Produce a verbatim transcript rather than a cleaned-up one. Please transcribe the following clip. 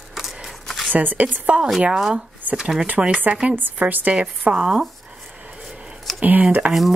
It says, it's fall, y'all. September twenty-second, first day of fall. And I'm